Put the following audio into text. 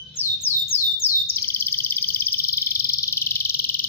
(no speech)